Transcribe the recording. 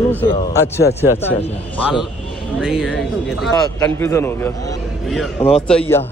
अच्छा अच्छा अच्छा अच्छा, बाल नहीं है इसलिए। हाँ, कंफ्यूजन हो गया। नमस्ते भैया।